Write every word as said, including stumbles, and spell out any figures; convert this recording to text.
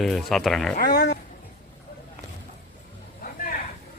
சாத்துறாங்க.